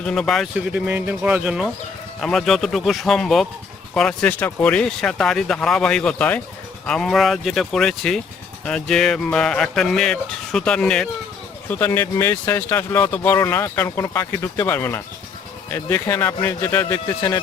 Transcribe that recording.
জন্য biosecurity maintain করার জন্য আমরা যতটুকু সম্ভব করার চেষ্টা করি, সে তারই ধারাবাহিকতায় আমরা যেটা করেছি যে একটা নেট, সুতার নেট মেশ সাইজটা আসলে অত বড় না, কারণ কোনো পাখি ঢুকতে পারবে না। দেখেন আপনি যেটা দেখতেছেন।